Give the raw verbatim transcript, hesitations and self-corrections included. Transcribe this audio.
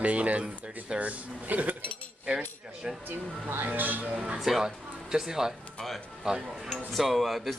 Main and thirty-third. Aaron's suggestion. Do much. Say hi. Just say hi. Hi. Hi. So uh, this.